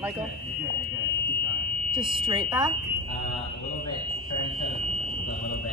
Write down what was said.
Michael? You're good, you're good. Keep going. Just straight back? A little bit. Turn to the little bit.